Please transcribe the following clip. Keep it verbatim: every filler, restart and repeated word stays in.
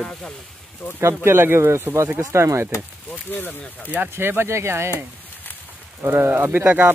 कब के लगे हुए? सुबह से किस टाइम आए थे? यार छह बजे के आए हैं। और अभी तक आप।